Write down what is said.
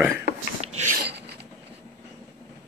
Right.